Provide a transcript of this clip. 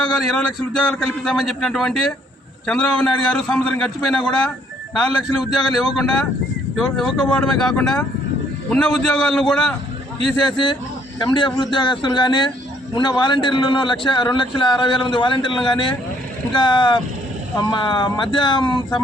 20 లక్షల ఉద్యోగాలు కల్పిస్తామని చెప్పినటువంటి చంద్రబాబు నాయుడు గారు సంవత్సరం గడిచిపోయినా కూడా 4 లక్షల ఉద్యోగాలు ఇవ్వకపోవడమే కాకుండా ఉన్న ఉద్యోగాలను కూడా తీసేసి ఎండిఎఫ్ ఉద్యోగస్తులు కానీ, ఉన్న వాలంటీర్లను 2,60,000 మంది వాలంటీర్లను కానీ, ఇంకా మద్యం.